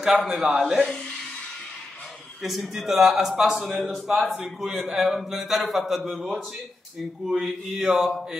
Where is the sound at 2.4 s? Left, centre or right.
Centre.